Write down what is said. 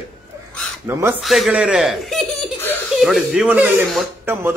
ನಮಸ್ತೆ ಗೆಳೆಯರೆ. ನೋಡಿ, ಜೀವನದಲ್ಲಿ ಮೊಟ್ಟ ಮೊದಲ.